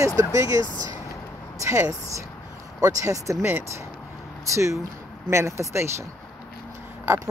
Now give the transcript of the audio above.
Is the biggest test or testament to manifestation. I